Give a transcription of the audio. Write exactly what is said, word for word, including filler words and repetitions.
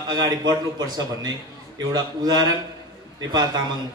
अगाडि बढ्नुपर्छ भन्ने एउटा उदाहरण नेपाल तामाङ।